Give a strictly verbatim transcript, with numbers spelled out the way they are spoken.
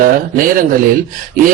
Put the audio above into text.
நேரங்களில்.